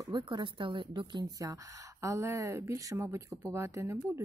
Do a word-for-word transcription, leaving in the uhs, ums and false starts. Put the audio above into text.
Використали до кінця, але більше, мабуть, купувати не буду.